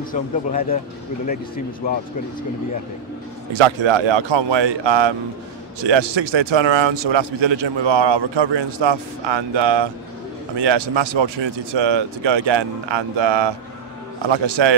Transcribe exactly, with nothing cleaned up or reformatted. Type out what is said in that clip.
Some double header with the ladies team as well. It's going to, it's going to be epic. Exactly that, yeah. I can't wait. Um, so yeah, six day turnaround, so we'll have to be diligent with our, our recovery and stuff. And uh, I mean, yeah, it's a massive opportunity to, to go again. And, uh, and like I say,